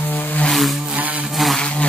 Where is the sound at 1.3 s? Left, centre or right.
Centre.